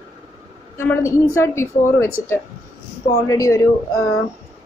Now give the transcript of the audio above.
നമ്മൾ insert before വെച്ചിട്ട് ഇപ്പോൾ ഓൾറെഡി ഒരു